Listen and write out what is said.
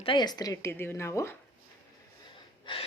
ಅಂತ ಹೆಸರಿಟ್ಟಿದ್ದೀವಿ ನಾವು.